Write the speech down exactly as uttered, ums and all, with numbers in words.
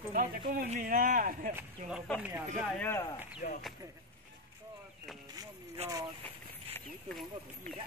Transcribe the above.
Có một mì nè, chúng nó có mì à, ra.